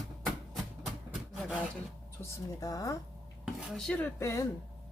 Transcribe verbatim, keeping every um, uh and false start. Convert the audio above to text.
냄새가 아주 좋습니다. 이건 씨를 뺀.